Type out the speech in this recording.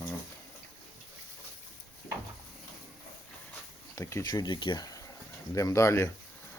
Такі чудики. Йдемо далі.